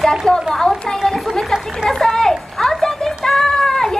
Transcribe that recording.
じゃあ今日もあおちゃん色で染めちゃってください。あおちゃんでした。